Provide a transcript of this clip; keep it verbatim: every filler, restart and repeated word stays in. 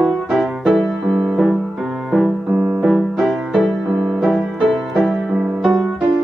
(no speech)